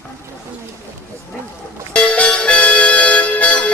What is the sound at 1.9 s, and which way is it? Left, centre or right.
Music, centre.